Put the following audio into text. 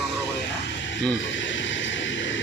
100 రూపాయలేనా?